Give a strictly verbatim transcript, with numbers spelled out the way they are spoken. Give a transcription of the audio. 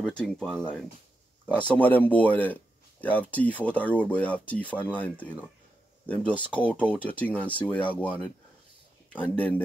Everything online. Because some of them boy there, you have teeth out the road, but you have teeth online too, you know. Them just scout out your thing and see where you're going with. And then